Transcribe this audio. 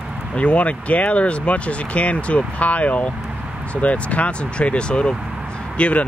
And you want to gather as much as you can into a pile so that it's concentrated, so it'll give it a